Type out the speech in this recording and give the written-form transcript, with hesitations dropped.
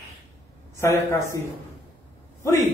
Saya kasih free.